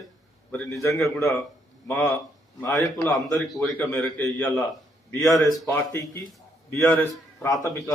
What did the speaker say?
మరి నిజంగా కూడా మా నాయకుల అందరి కోరిక మేరకే ఇవాళ బీఆర్ఎస్ పార్టీకి, బీఆర్ఎస్ ప్రాథమిక.